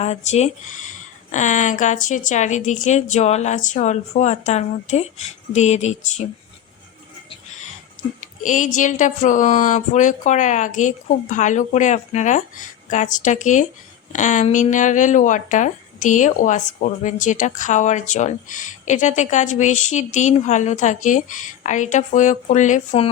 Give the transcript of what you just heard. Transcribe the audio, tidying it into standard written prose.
সাহায্যে গাছের চারিদিকে জল আছে অল্প, আর তার মধ্যে দিয়ে দিচ্ছি। এই জেলটা প্রয়োগ করার আগে খুব ভালো করে আপনারা গাছটাকে মিনারেল ওয়াটার দিয়ে ওয়াশ করবেন, যেটা খাওয়ার জল। এটাতে গাছ বেশি দিন ভালো থাকে। আর এটা প্রয়োগ করলে 15।